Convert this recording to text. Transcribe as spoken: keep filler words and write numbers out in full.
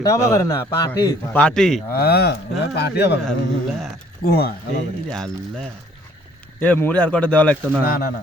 বাবা করে না পাটি। পাটি। হ্যাঁ, পাটি আবার। আল্লাহ। কুয়া। এই রে আল্লাহ, এ মুড়ি আর কটা দেওয়া লাগতো না? না না না।